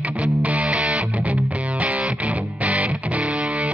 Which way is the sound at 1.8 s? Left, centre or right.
Right.